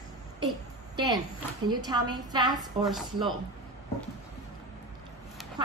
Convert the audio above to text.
Hey, Dan, can you tell me fast or slow?